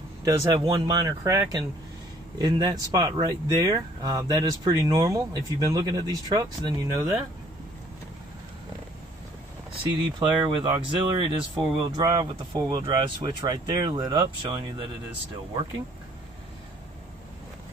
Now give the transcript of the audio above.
It does have one minor crack and in that spot right there. That is pretty normal. If you've been looking at these trucks, then you know that. CD player with auxiliary. It is four-wheel drive with the four-wheel drive switch right there lit up, showing you that it is still working.